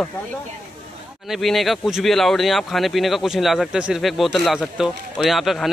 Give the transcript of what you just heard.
खाने पीने का कुछ भी अलाउड नहीं है, आप खाने पीने का कुछ नहीं ला सकते, सिर्फ एक बोतल ला सकते हो। और यहाँ पे खाने।